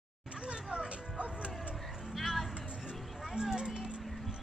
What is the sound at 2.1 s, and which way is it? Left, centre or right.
Music, centre.